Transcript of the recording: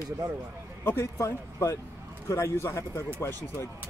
Is a better one. Okay, fine. But could I use a hypothetical question to like